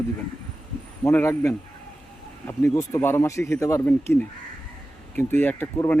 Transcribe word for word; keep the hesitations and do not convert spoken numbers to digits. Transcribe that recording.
দিবেন। মনে রাখবেন, আপনি গোস্ত বারো মাসই খেতে পারবেন কিনে, কিন্তু এই একটা কোরবানি।